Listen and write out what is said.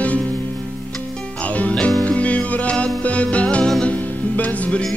Al nek mi vrate dane bez brige.